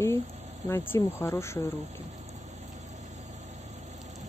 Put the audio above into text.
И найти ему хорошие руки.